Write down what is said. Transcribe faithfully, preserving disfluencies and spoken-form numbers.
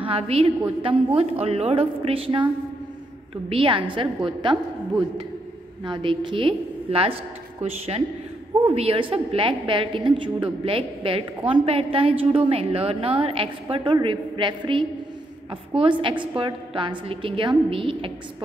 Mahavir, Gautam Buddha और Lord of Krishna. तो B answer Gautam Buddha. Now देखिए last question, who wears a black belt in a judo? Black belt कौन पहनता है judo में? Learner, expert और referee? Of course expert. तो answer लिखेंगे हम बी, एक्सपर्ट।